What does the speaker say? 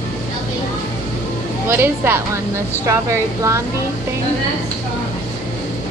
What is that one? The strawberry blondie thing?